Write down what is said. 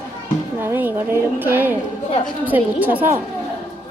그다음에 이거를 이렇게 붓에 묻혀서.